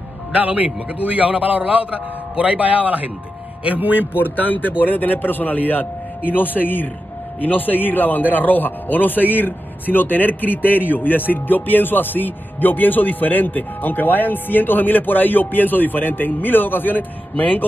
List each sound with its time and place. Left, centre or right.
0.4 s a man's voice: right
4.1 s speech: left